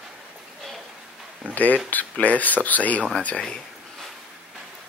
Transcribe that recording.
Date, place सब सही होना चाहिए।